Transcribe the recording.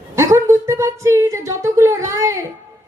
এখন বুঝতে পারছি যে যতগুলো রায়